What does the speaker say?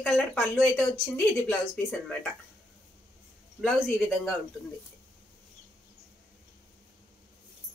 Colour పళ్ళు అయితే వచ్చింది. ఇది బ్లౌజ్ పీస్ అన్నమాట. బ్లౌజ్ ఈ విధంగా ఉంటుంది.